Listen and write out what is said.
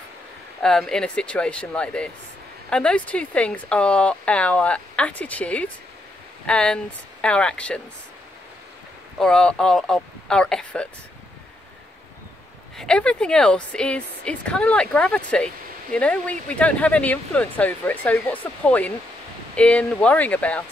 in a situation like this. And those two things are our attitude and our actions, or our effort. Everything else is kind of like gravity, you know, we don't have any influence over it, so what's the point in worrying about